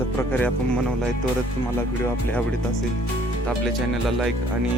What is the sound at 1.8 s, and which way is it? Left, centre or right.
Speech, centre.